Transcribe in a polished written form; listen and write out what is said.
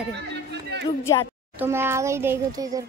रुक जा। तो मैं आ गई, देखो तो इधर।